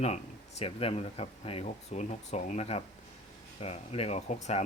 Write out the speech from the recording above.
น้องเสียบได้หมดแล้วครับให้60 62นะครับ ก็เลขออก63